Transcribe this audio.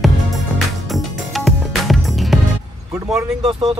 Good morning दोस्तों। तो